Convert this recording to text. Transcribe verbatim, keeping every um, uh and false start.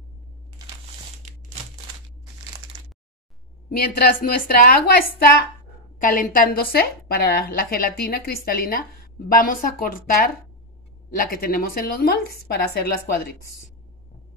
Mientras nuestra agua está calentándose para la gelatina cristalina, vamos a cortar la que tenemos en los moldes para hacer las cuadritos.